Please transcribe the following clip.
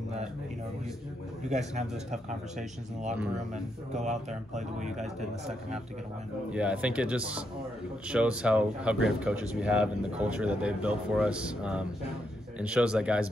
That you guys can have those tough conversations in the locker room and go out there and play the way you guys did in the second half to get a win. Yeah, I think it just shows how great of coaches we have and the culture that they've built for us, and shows that guys